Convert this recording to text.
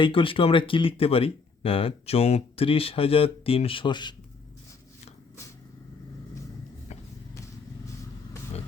Equals to আমরা কী লিখতে পারি না 34,300।